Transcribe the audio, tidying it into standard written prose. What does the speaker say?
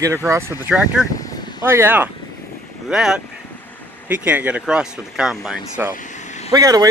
Get across with the tractor? Oh yeah, that he can't get across with the combine, so we gotta wait.